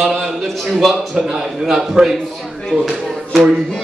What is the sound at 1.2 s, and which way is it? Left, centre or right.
Speech, centre.